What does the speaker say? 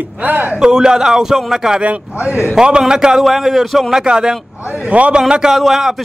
Owlaad aawsho nakaadeen, hoobang nakaadu waayan, edeersho nakaadeen, hoobang nakaadu waayan.